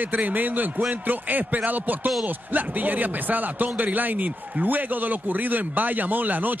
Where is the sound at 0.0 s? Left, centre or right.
Right.